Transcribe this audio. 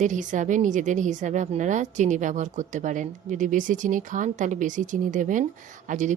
হিসাবে, নিজেদের হিসাবে আপনারা চিনি ব্যবহার করতে পারেন। যদি বেশি চিনি খান তাহলে বেশি চিনি দেবেন, আর যদি